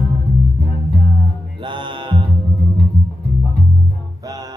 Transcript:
La. Fa.